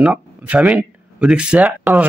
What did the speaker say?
فاهمين؟ وديك الساعة.